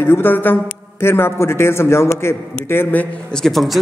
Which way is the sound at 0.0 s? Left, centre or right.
Left.